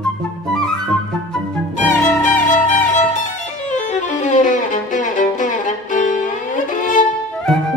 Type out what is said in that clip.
(no speech)